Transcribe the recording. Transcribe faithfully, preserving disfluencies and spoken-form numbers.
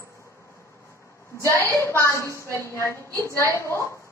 जय वागीश्वरी यानी कि जय हो।